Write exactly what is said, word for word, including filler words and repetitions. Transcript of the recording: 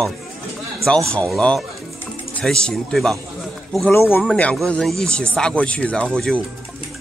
找好了才行，对吧？不可能我们两个人一起杀过去，然后就。